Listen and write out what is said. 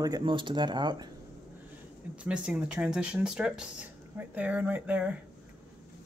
I get most of that out. It's missing the transition strips right there and right there.